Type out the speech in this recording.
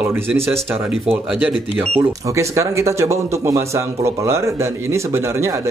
Kalau di sini saya secara default aja di 30. Oke, sekarang kita coba untuk memasang propeller, dan ini sebenarnya ada